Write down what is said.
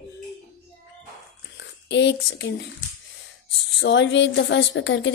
एक second, solve एक दफ़ा इस पर करके।